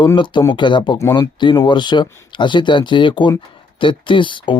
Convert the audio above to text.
उन्नत मुख्याध्यापक म्हणून 3 वर्ष असे त्यांचे एकूण 33.